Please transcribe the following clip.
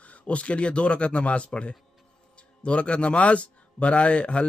उसके लिए 2 रकत नमाज पढ़े। 2 रकत नमाज बराए हल।